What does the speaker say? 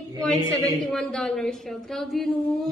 $0.71 siya. Grabe no.